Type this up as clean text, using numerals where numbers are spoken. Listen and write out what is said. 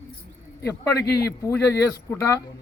ఎప్పటికీ ఈ పూజ చేసుకుంటా.